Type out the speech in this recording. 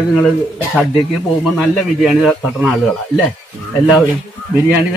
നിങ്ങൾ സദ്യക്ക് പോകുമ്പോൾ നല്ല ബിരിയാണി തട്ടുന്ന ആളുകളാണ് അല്ലേ? എല്ലാവരും ബിരിയാണി.